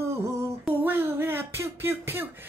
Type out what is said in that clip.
Ooh, ooh, pew, pew, pew.